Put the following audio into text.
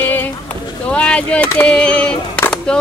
Toa vyote.